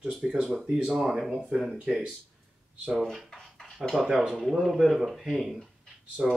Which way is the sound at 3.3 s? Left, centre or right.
Centre.